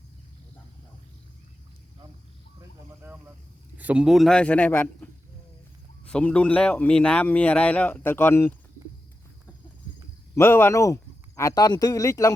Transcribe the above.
สมบูรณ์ហើយ ស្នេះបាទ สมดุลแล้ว มีน้ำมีอะไรแล้ว แต่ก่อน មើលបាទនោះ អាតនទឺលិចឡើង។